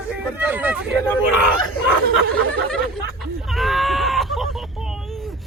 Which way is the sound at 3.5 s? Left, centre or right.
Centre.